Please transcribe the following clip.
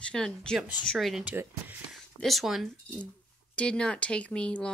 Just gonna jump straight into it. This one did not take me long.